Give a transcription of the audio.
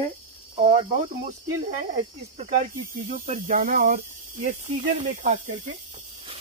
और बहुत मुश्किल है इस प्रकार की चीज़ों पर जाना, और ये सीजन में खास करके।